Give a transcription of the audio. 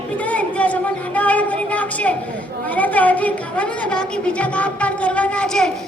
આપી દે ને તો સામાન આડાઅવળું કરી નાખશે. મારે તો હજી ખાવાનું ને બાકી બીજા કામ પણ કરવાના છે.